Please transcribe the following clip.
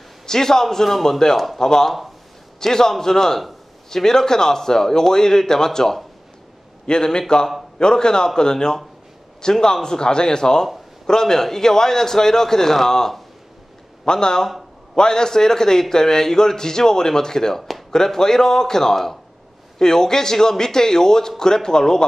지수함수는 뭔데요? 봐봐. 지수함수는 지금 이렇게 나왔어요. 요거 1일 때 맞죠? 이해됩니까? 이렇게 나왔거든요. 증가함수 가정에서. 그러면 이게 yx가 이렇게 되잖아. 맞나요? yx가 이렇게 되기 때문에 이걸 뒤집어 버리면 어떻게 돼요? 그래프가 이렇게 나와요. 요게 지금 밑에 요 그래프가 로가.